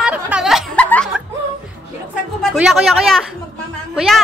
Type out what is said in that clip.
Kuya, kuya, kuya. Kuya!